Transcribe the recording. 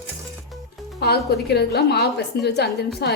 பாகு கொதிக்கிறதுக்குள்ள மாவு பிசைஞ்சு வச்சு 5 நிமிஷம்.